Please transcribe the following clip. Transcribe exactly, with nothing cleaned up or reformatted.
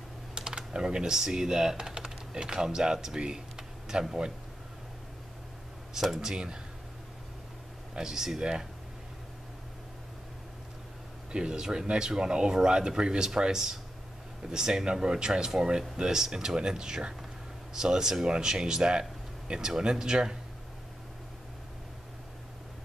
And we're gonna see that it comes out to be ten point seventeen, as you see there. Appears as written. Next, we want to override the previous price with the same number, we transform it, this into an integer. So let's say we want to change that into an integer.